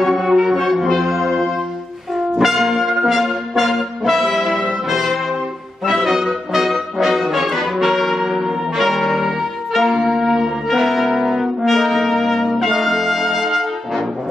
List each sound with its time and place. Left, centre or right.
0.0 s brass instrument: centre